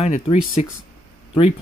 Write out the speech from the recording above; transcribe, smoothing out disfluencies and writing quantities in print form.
to 3.